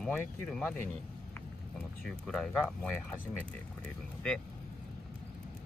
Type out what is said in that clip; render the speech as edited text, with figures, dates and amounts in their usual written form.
燃えきるまでにこの中くらいが燃え始めてくれるので。